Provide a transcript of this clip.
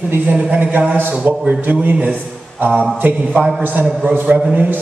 For these independent guys, so what we're doing is taking 5% of gross revenues.